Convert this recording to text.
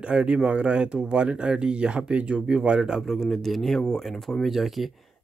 ID मांग रहा है, तो वॉलेट आईडी यहाँ पे जो भी वॉलेट आप लोगों ने देनी है वो इन्फो में जाके।